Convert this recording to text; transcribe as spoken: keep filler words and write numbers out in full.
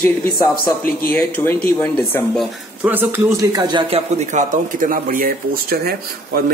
Date भी साफ साफ लिखी है इक्कीस दिसंबर। थोड़ा सा क्लोज लेकर जाके आपको दिखाता हूँ कितना बढ़िया ये पोस्टर है। और।